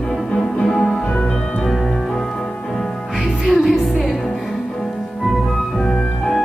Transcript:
I feel the same.